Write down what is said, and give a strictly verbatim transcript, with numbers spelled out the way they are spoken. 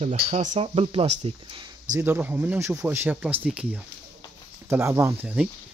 خاصة بالبلاستيك. زيد نروحوا منه ونشوفوا أشياء بلاستيكيه تاع العظام ثاني.